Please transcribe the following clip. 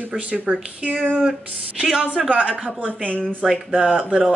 Super, super cute. She also got a couple of things like the little